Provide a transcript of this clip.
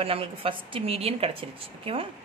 நம்மளுக்கு first median கிடச்சிருச்சு, ஓகேவா?